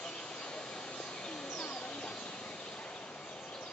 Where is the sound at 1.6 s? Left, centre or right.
Left.